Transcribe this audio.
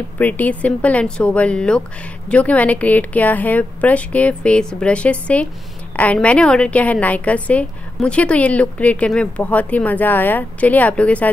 Pretty simple and sober look जो कि मैंने क्रिएट किया है प्रश के फेस ब्रशेस से एंड मैंने ऑर्डर किया है नायका से। मुझे तो ये लुक क्रिएट करने में बहुत ही मज़ा आया। चलिए आप लोगों के साथ।